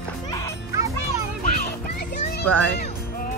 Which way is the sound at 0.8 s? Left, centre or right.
Centre.